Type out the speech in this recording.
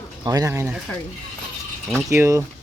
Okay na, okay na. Sorry. Thank you.